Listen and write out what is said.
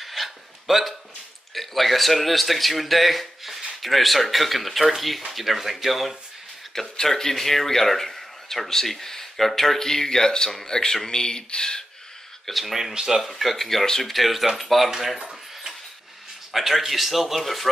But, like I said, it is Thanksgiving Day. Getting ready to start cooking the turkey, getting everything going. Got the turkey in here. We got our, it's hard to see. Got our turkey, we got some extra meat, got some random stuff we're cooking, got our sweet potatoes down at the bottom there. My turkey is still a little bit frozen.